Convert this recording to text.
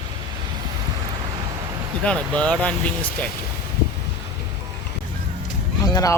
ഇതാണ് bird and wing statue. അങ്ങനെ.